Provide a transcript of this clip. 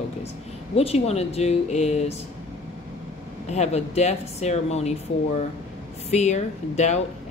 Focus. What you want to do is have a death ceremony for fear, doubt,